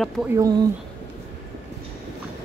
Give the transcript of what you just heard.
Po yung.